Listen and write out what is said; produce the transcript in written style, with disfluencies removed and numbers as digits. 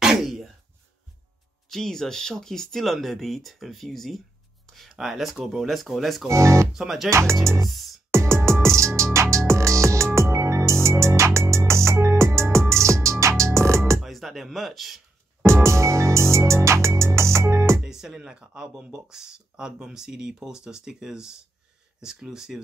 Hey! Jesus, Shocky still on the beat and Fusey. Alright, let's go, bro. Let's go, let's go. So my German chillers. Oh, is that their merch? They're selling like an album box, album CD, poster, stickers, exclusives.